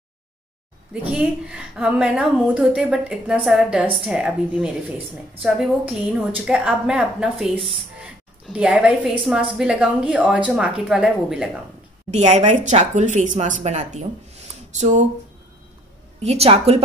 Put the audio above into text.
देखिए, मैं ना मुंह धोते बट इतना सारा डस्ट है अभी भी मेरे फेस में। सो अभी वो क्लीन हो चुका है। अब मैं अपना face DIY face mask भी लगाऊंगी और जो मार्केट वाला है वो भी लगाऊंगी। DIY charcoal face mask बनाती हूँ। सो ये चारकोल।